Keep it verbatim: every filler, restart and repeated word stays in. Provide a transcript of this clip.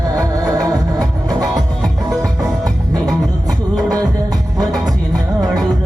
నిన్ను చూడగా వచ్చినాడు.